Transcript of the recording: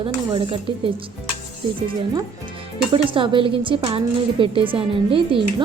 కదా, నేను వడకట్టి తీసేసాను. ఇప్పుడు స్టవ్ వెలిగించి పాన్ అనేది పెట్టేశానండి. దీంట్లో.